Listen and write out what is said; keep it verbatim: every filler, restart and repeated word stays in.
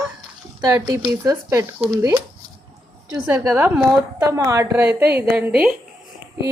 Thirty pieces పెట్టుకుంది. చూసారు కదా, మొత్తం ఆర్డర్ అయితే ఇదండి.